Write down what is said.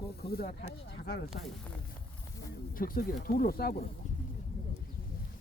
거기다가 다시 자갈을 쌓여. 적석이라 돌로 싸버려.